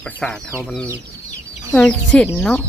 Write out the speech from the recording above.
ประสาทเฮามัน เคยเห็นเนาะ